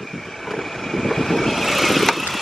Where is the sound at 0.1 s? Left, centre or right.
Centre.